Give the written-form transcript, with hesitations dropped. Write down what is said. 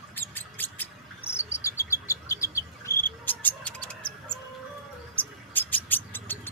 (no speech)